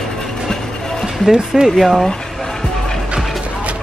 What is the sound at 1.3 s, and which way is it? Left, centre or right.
Speech, centre.